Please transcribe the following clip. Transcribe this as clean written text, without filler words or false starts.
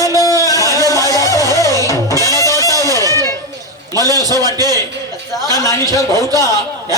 माझे मायबाप हो, त्यांना तर वाटावलं. मला असं वाटे का ज्ञानेश्वर भाऊचा.